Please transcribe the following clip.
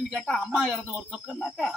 கேட்டா அம்மா இறந்து ஒரு தொக்கன்னாக்கா.